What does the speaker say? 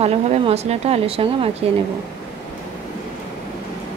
ভালোভাবে মশলাটা আলুর সঙ্গে মাখিয়ে নেব।